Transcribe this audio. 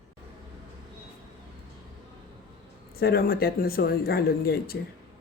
सर्व मोत्यातनं सोय घालून घ्यायची.